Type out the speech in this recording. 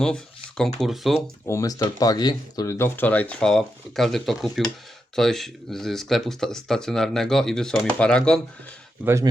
Z konkursu u Mr. Puggy, który do wczoraj trwała. Każdy, kto kupił coś z sklepu stacjonarnego i wysłał mi paragon, weźmie.